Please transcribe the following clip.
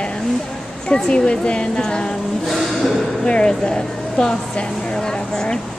Because he was in, where is it? Boston or whatever.